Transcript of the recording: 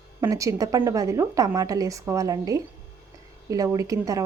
మన చింతపండు బదులు టమాటాలు వేసుకోవాలండి. ఇలా ఉడికిన తర్వాత.